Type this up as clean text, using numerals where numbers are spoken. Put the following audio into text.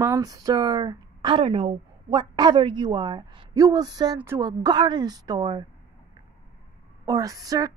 Monster, I don't know, whatever you are, you will send to a garden store or a circus.